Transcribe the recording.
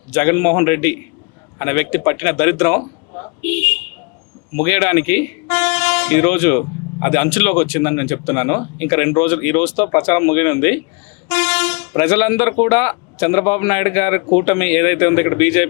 జగన్మోహన్ రెడ్డి అనే వ్యక్తి పట్టిన దరిద్రం ముగియడానికి ఈరోజు అది అంచుల్లోకి వచ్చిందని నేను చెప్తున్నాను. ఇంకా 2 రోజులు, ఈ రోజుతో ప్రచారం ముగినుంది. ప్రజలందరూ కూడా చంద్రబాబు నాయుడు గారి కూటమి ఏదైతే ఉందో ఇక్కడ బీజేపీ.